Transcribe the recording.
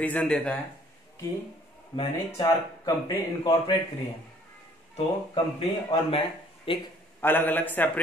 Reason देता है कि मैंने 4 कंपनी इनकॉर्पोरेट करी है, तो कंपनी और मैं एक अलग अलग सेपरेट।